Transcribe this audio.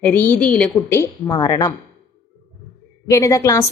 രീതിയിൽ കുട്ടി മാറണം. ഗണിത ക്ലാസ്.